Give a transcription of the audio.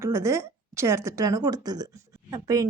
ഉള്ളത് ചേർത്തിട്ടാണ് കൊടുത്തത്. അപ്പോൾ.